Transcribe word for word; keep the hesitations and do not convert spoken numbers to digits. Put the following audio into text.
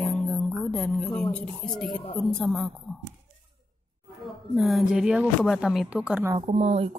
Yang ganggu dan gak ada yang curiga sedikit pun sama aku. Nah, jadi aku ke Batam itu karena aku mau ikut.